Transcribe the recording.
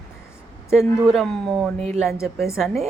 సెందూరము నీళ్ళు అని చెప్పేసి అని.